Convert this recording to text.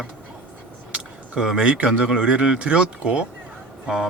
그 매입 견적을 의뢰를 드렸고.